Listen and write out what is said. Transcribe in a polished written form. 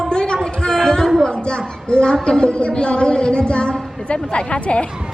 ด้วยนะเพคะ ไม่ต้องห่วงจ้ะรับกันเรียบร้อยเลยนะจ๊ะ เดี๋ยวจะมาจ่ายค่าแชร์